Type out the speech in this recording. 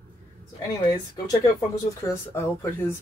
So anyways, go check out Funkos with Chris. I'll put his